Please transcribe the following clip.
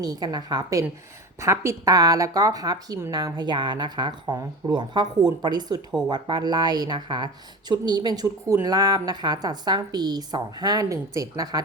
นี้กันนะคะ เป็นพระปิดตาแล้วก็พระพิมพ์นางพญานะคะ ของหลวงพ่อคูณปริสุทธโธวัดบ้านไร่นะคะ ชุดนี้เป็นชุดคูณลาบนะคะ จัดสร้างปี 2517 นะคะ